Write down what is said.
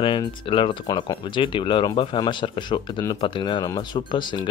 Friends எல்லாத்துக்கும் வணக்கம். விஜய் டிவியில் ரொம்ப ஃபேமஸாக இருக்க ஷோ எதுன்னு பார்த்தீங்கன்னா நம்ம சூப்பர் சிங்கர்.